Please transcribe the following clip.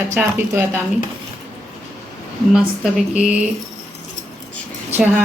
चहा पितोय आता आम्ही मस्तपैकी चहा.